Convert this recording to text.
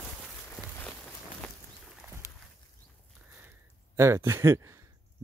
Evet.